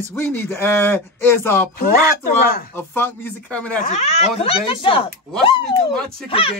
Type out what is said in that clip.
We need to add is a plethora of funk music coming at you on today's show. Watch me do my chicken dance.